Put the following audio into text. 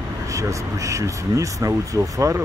Сейчас спущусь вниз на улицу Фара.